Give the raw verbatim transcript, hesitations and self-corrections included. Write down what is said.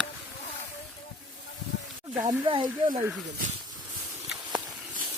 গান এটা হেৰিকে ওলাই গুচি গ'ল।